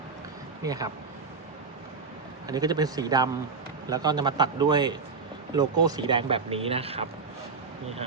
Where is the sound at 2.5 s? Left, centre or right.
Centre.